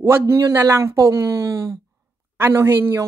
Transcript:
Huwag nyo na lang pong anuhin yung